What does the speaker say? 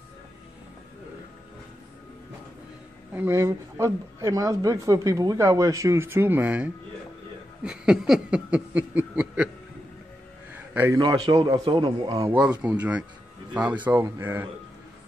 Hey man, us Bigfoot people, we gotta wear shoes too, man. Yeah. Hey, you know, I sold them Wetherspoon joints. Finally sold them. Yeah.